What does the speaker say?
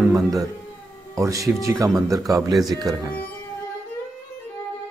मंदिर और शिव जी का मंदिर काबिल ज़िक्र हैं।